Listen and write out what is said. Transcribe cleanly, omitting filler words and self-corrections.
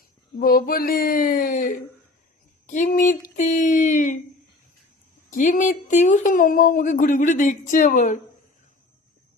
বাবালে, কি মিত্তি, কি মিত্তি! ওরে মামা, আমাকে ঘুরে ঘুরে দেখছে আবার।